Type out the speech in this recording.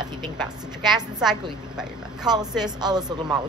If you think about citric acid cycle, you think about your glycolysis, all those little molecules.